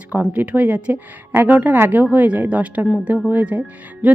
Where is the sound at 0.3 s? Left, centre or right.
Right.